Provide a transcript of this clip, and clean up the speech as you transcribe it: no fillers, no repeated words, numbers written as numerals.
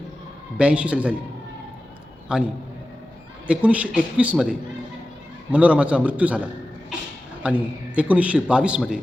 82 साली झाली आणि 1921मध्ये मनोरमाचा मृत्यू झाला आणि 1922मध्ये.